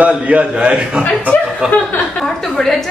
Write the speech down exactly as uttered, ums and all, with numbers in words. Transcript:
लिया जाएगा। अच्छा, तो बड़े अच्छे।